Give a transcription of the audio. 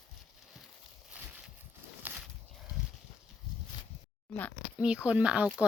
มีคนมาเอาก่อน